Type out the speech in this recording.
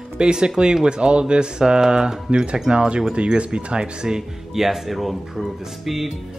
Basically, with all of this new technology with the USB Type-C, yes, it will improve the speed.